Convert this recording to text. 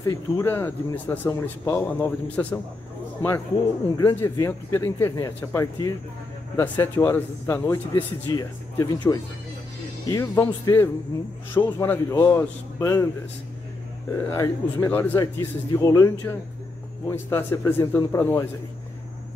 Prefeitura, a administração municipal, a nova administração, marcou um grande evento pela internet a partir das 7 horas da noite desse dia, dia 28. E vamos ter shows maravilhosos, bandas, os melhores artistas de Rolândia vão estar se apresentando para nós aí.